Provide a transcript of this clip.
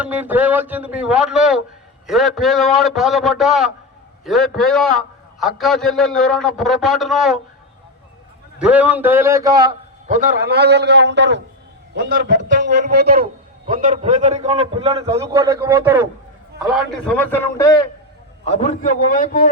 మీరు చేయవలసింది మీ వార్డులో ఏ పేదవాడు బాధపడ్డా, ఏ పేద అక్కా చెల్లెళ్ళు ఎవరన్నా పొరపాటును దేవుని దయలేక కొందరు అనాథలుగా ఉంటారు, కొందరు భర్తను కోల్పోతారు, కొందరు పేదరికంలో పిల్లల్ని చదువుకోలేకపోతారు. అలాంటి సమస్యలు ఉంటే అభివృద్ధి ఒకవైపు.